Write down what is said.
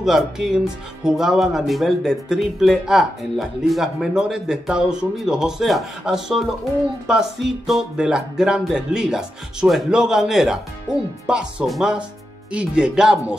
Sugar Kings jugaban a nivel de triple A en las ligas menores de Estados Unidos, o sea, a solo un pasito de las grandes ligas. Su eslogan era: un paso más y llegamos.